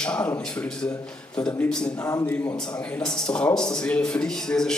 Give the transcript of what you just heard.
Schade und ich würde diese Leute am liebsten in den Arm nehmen und sagen, hey, lass das doch raus, das wäre für dich sehr, sehr